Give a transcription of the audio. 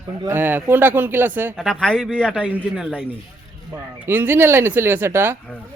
হ্যাঁ, কোনটা কোন ক্লাসে? একটা 5E, একটা ইঞ্জিনের লাইনে। ইঞ্জিনের লাইনে চলে গেছে এটা। হ্যাঁ।